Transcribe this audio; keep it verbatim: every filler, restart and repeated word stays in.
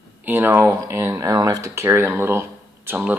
you know, and I don't have to carry them little, some little.